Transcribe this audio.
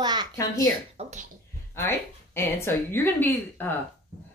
Come here. Okay. All right. And so you're going to be.